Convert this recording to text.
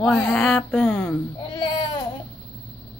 What happened? No.